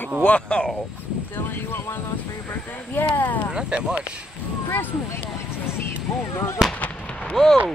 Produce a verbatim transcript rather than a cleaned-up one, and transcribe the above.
Wow. Dylan, you want one of those for your birthday? Yeah. They're not that much. Christmas. Boom, there we go. Whoa.